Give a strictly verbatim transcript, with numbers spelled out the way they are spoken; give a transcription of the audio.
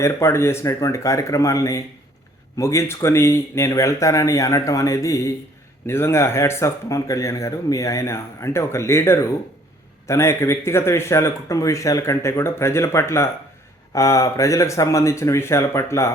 ఏర్పాటు చేసినటువంటి కార్యక్రమాలని ముగించుకొని నేను వెళ్తానని అనటం అనేది నిజంగా హ్యాట్స్ ఆఫ్ పవన్ కళ్యాణ్ గారు. మీ ఆయన అంటే ఒక లీడరు తన యొక్క వ్యక్తిగత విషయాలు, కుటుంబ విషయాల కంటే కూడా ప్రజల పట్ల, ఆ ప్రజలకు సంబంధించిన విషయాల పట్ల.